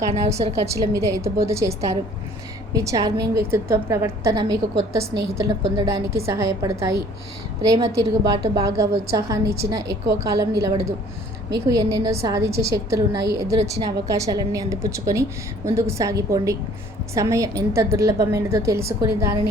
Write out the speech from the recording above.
అనవసర ఖర్చుల మీద హితబోధ చేస్తారు. మీ చార్మింగ్ వ్యక్తిత్వం, ప్రవర్తన మీకు కొత్త స్నేహితులను పొందడానికి సహాయపడతాయి. ప్రేమ తిరుగుబాటు బాగా ఉత్సాహాన్ని ఇచ్చినా ఎక్కువ కాలం నిలబడదు. మీకు ఎన్నెన్నో సాధించే శక్తులు ఉన్నాయి. ఎదురొచ్చిన అవకాశాలన్నీ అందిపుచ్చుకొని ముందుకు సాగిపోండి. సమయం ఎంత దుర్లభమైనదో తెలుసుకుని దానిని.